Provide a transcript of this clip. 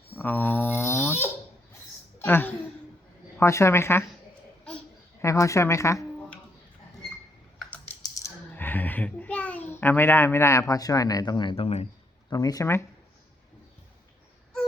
อ๋อ อ่ะ พ่อช่วยไหมคะ ให้พ่อช่วยไหมคะ ได้ อ่ะไม่ได้ไม่ได้อ่ะพ่อช่วยไหนตรงไหนตรงไหน ตรงนี้ใช่ไหม